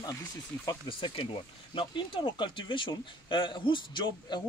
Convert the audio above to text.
And this is in fact the second one. Now, interrow cultivation, whose job,